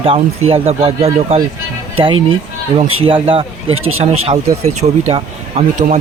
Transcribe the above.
Down Sealdah Budge Budge local দেয়নি এবং শিয়ালদা স্টেশনের সাউথের সেই ছবিটা আমি তোমার।